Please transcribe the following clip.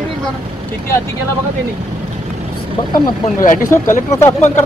किती अति केला बघा त्यांनी. बघा ना, पण ॲडिशनल कलेक्टरचा अपमान.